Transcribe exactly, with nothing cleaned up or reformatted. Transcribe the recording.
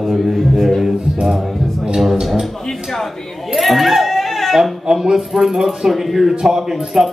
There is uh, He's got me. I'm, I'm, I'm whispering the hook so I can hear you talking. Stop.